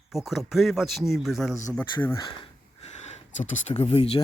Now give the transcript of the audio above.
Pokropywać niby, zaraz zobaczymy, co to z tego wyjdzie.